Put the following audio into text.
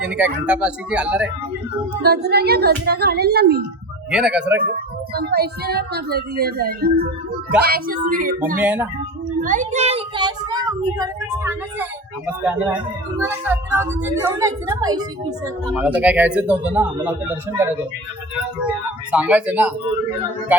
त्यांनी काय घंटा प्लास्टिकची घालणार आहे? गजरा घ्या, गजरा घालेल ना मी. घे ना गजरा घे. पण पैसे नाहीत ना आपल्या तिथे जायला. का? कॅशच नाही. मम्मी आहे ना. अरे काय कॅश नाही मम्मीकडे, पण स्कॅनच आहे. आम्हाला स्कॅनर आहे ना. तुम्हाला गजरा होता तर घेऊन यायचे ना पैसे खिशात. मला तर काय घ्यायचंच नव्हतं ना, मला फक्त दर्शन करायचं होतं. सांगायचं ना काय.